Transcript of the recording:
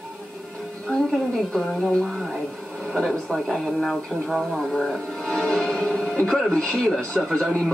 I'm going to be burned alive. But it was like I had no control over it. Incredibly, Sheila suffers only